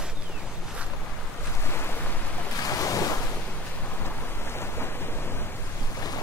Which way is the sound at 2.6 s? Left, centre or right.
Left.